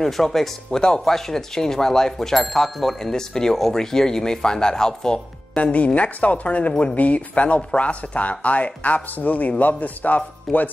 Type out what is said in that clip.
Nootropics, without question, it's changed my life, which I've talked about in this video over here. You may find that helpful. Then the next alternative would be phenylpiracetam. I absolutely love this stuff. What's